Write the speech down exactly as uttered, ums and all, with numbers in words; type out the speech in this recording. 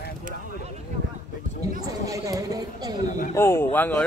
Ồ, qua người.